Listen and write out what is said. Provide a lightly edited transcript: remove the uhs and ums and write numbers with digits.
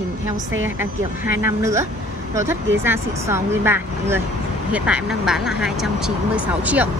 Theo xe, đăng kiểm 2 năm nữa. Nội thất ghế da xịn sò nguyên bản mọi người. Hiện tại em đang bán là 296 triệu.